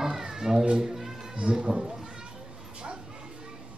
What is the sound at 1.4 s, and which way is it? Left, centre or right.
Speech, right.